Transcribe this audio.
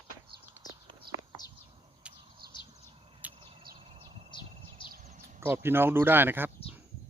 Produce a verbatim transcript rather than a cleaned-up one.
ก็พี่น้องดูได้นะครับ